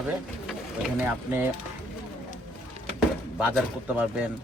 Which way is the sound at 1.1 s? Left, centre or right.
Centre.